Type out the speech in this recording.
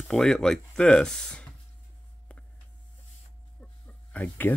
Display it like this. I guess.